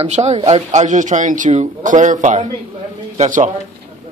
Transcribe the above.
I'm sorry. I was just trying to clarify. Let me That's all.